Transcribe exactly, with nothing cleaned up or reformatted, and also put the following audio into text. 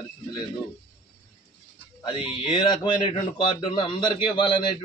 పరిస్థితి లేదు. అది ఏ రకమైనటువంటి కార్డు ఉన్నా అందరికీ ఇవ్వాలనే.